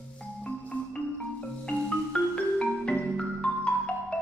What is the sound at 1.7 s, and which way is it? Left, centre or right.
Marimba, centre.